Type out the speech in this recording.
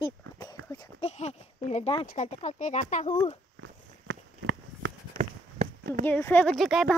हो सकते हैं। मैं डांस करते करते जाता हूँ। ये फेवरेट जगह है।